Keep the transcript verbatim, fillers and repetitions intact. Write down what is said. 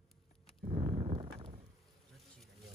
Rất chi là nhiều.